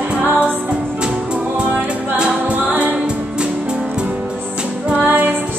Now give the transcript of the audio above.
House at the corner by one. Surprise.